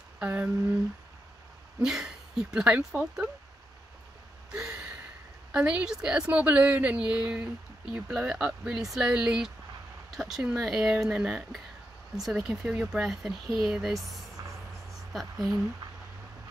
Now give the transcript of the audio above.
You blindfold them, and then you just get a small balloon and you blow it up really slowly, touching their ear and their neck, and so they can feel your breath and hear that thing.